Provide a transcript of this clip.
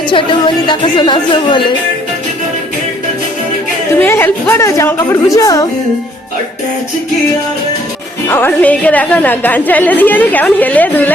ছোট মনি দেখাশোনা আসো বলে। তুমি হেল্প করো, জামা কাপড় গুছো। আমার মেয়েকে দেখো না, গান চালিয়ে দিয়ে কেমন হেলে দুলে।